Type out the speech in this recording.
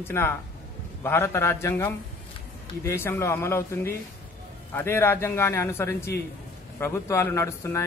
భారత రాజ్యాంగం ఈ దేశంలో అమలవుతుంది. అదే రాజ్యాంగాన్ని అనుసరించి ప్రభుత్వాలు నడుస్తున్నాయి.